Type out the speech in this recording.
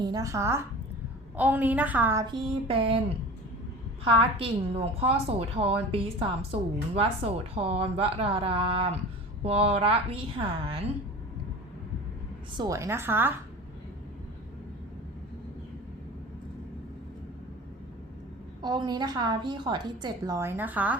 นี้นะคะ องค์นี้นะคะพี่เป็น พระกิ่งหลวงพ่อโสธรปี 30 วัดโสธรวราราม วรวิหาร สวยนะคะ องค์นี้นะคะพี่ขอที่ 700 นะคะ